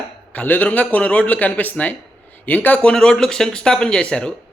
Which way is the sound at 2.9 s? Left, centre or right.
Centre.